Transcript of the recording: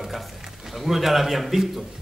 Alcácer. Algunos ya la habían visto.